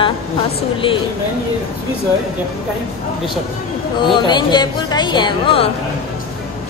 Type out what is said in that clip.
हसूली। ये हसूली जो है जयपुर का ही डिश है। ओ, मेन जयपुर का ही है वो।